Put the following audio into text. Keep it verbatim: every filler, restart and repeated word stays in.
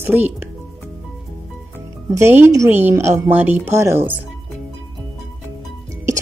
Sleep. They dream of muddy puddles. It